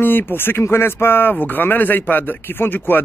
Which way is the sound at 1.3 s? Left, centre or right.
Left.